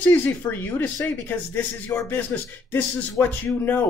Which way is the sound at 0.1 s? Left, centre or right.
Left.